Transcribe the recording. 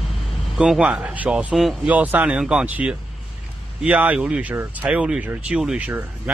更换小松130-7液压油滤芯、柴油滤芯、机油滤芯。原。